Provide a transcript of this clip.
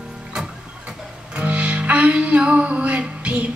I know what people.